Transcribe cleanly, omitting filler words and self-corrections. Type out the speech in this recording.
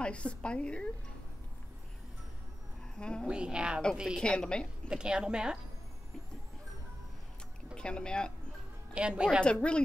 Hi, spider. We have the candle mat. The candle mat. Candle mat. And we have it's a really